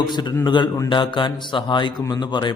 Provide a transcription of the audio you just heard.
ഓക്സിഡന്റുകൾ ഉണ്ടാക്കാൻ സഹായിക്കുമെന്ന് പറയപ്പെടുന്നു.